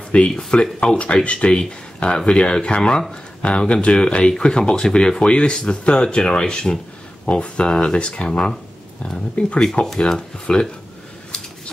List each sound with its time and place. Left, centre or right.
0.4 s speech: left